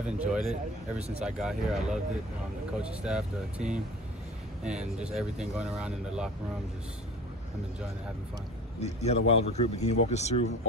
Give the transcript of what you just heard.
I've enjoyed it ever since I got here. I loved it. The coaching staff, the team, and just everything going around in the locker room. Just I'm enjoying it, having fun. You had a wild recruitment. Can you walk us through